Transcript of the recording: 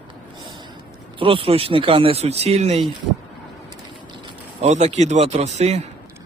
Трос ручника не суцільний. А отакі два троси.